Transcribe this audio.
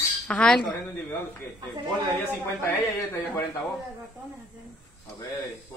Ajá. Está haciendo individual, que vos le darías 50 a ella y ella te daría 40 a vos. A ver.